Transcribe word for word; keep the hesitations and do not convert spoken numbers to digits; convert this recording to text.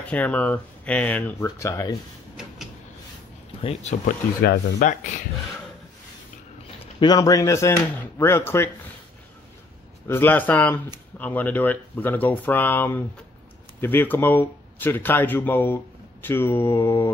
Hammer and Riptide. All right, so put these guys in the back. We're gonna bring this in real quick. This is the last time I'm gonna do it. We're gonna go from the vehicle mode to the kaiju mode to